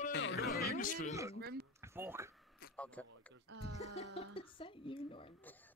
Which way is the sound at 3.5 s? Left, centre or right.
Right.